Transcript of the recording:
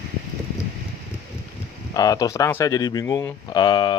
Terus terang saya jadi bingung.